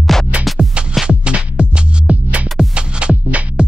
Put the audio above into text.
(no speech)